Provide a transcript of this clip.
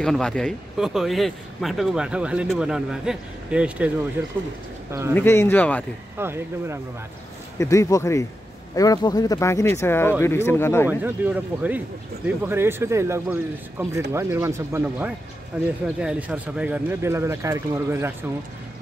सिकाउनु भएको थियो है? हो, यही माटोको भाँडा उहाँले नै बनाउनु भएको थियो। यो स्टेजमा बसेर खुब निकै इन्जोय भएको थियो। एकदमै राम्रो भएको थियो। यो दुई पोखरी, एउटा पोखरी त बाँकी नै छ ब्युटिफिकेसन गर्न, होइन? दुईवटा पोखरी, दुई पोखरी यसको चाहिँ लगभग कम्प्लिट भयो, निर्माण सम्पन्न भयो। अनि यसमा चाहिँ अहिले सरसफाइ गर्ने बेला बेला कार्यक्रमहरू गरिरहेको छौँ।